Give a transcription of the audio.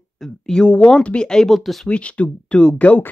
You won't be able to switch to Goku.